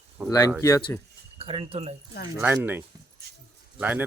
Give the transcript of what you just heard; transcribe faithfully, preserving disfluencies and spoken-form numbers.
Line কি আছে? Current তো নাই। লাইন নেই, লাইনের।